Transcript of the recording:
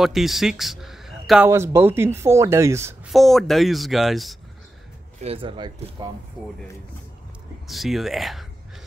46. Car was built in 4 days. 4 days, guys. As I like to pump 4 days. See you there.